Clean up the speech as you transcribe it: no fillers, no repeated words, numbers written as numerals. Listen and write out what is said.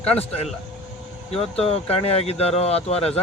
ಕಾಣಿಸ್ತಾ ಇಲ್ಲ. ಇವತ್ತು ಕಾಣೆಯಾಗಿದ್ದಾರೋ ಅಥವಾ.